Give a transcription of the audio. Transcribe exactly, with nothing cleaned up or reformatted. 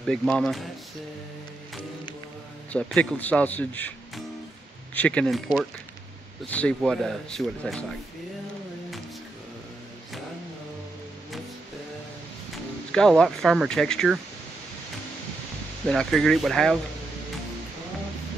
Big Mama. It's a pickled sausage, chicken and pork. Let's see what uh, see what it tastes like. It's got a lot firmer texture than I figured it would have.